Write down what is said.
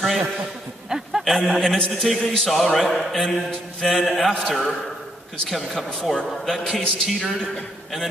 Great. And it's the take that you saw, right? And then after, because Kevin cut before, that case teetered, and then